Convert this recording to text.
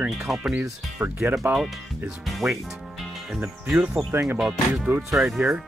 Companies forget about is weight. And the beautiful thing about these boots right here